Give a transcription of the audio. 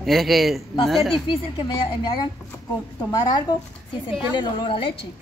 Es que va a ser difícil que me hagan tomar algo sin sentir el olor a leche.